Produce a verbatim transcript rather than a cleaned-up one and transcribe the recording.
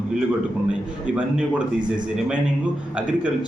ఇల్లు కట్టుకున్నాయి, ఇవన్నీ కూడా తీసేసి రిమైనింగ్ అగ్రికల్చర్.